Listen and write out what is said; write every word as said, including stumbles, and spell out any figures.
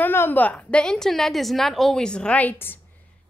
Remember, the internet is not always right.